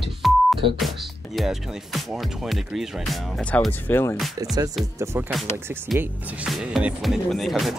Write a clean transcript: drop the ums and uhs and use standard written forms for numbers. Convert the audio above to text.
To cook us. Yeah, it's currently 420 degrees right now. That's how it's feeling. It says the forecast is like 68. 68. And when they calculate